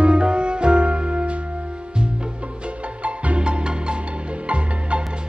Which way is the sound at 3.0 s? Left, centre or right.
Right.